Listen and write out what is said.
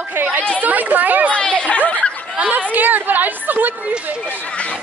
Okay, I just don't like Mike Myers? I'm not scared, but I just don't like music.